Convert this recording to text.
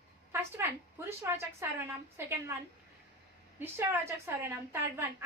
First one పురుషవాచక సర్వనాం, second one నిశ్చయవాచక సర్వనాం, third one.